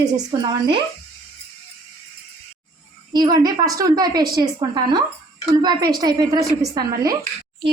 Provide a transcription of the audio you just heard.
చేసేసుకుందామండి. ఇదిగోండి, ఫస్ట్ ఉల్లిపాయ పేస్ట్ చేసుకుంటాను. ఉల్లిపాయ పేస్ట్ అయిపోయిన తర్వాత చూపిస్తాను మళ్ళీ.